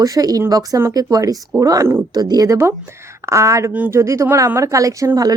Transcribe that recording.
অবশ্যই ইনবক্সে আমাকে কোয়ারিজ করো, আমি উত্তর দিয়ে দেবো। আর যদি তোমার আমার কালেকশন ভালো